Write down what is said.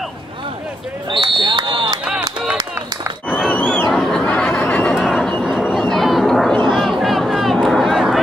Nice job.